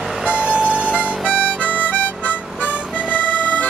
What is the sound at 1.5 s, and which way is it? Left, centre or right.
Harmonica, right.